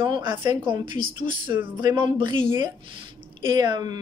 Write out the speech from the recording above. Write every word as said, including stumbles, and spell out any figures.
Afin qu'on puisse tous vraiment briller et euh,